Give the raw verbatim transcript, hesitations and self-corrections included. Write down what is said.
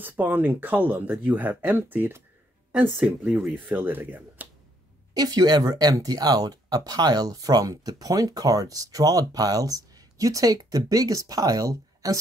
Corresponding column that you have emptied and simply refill it again. If you ever empty out a pile from the point card Strahd piles, you take the biggest pile and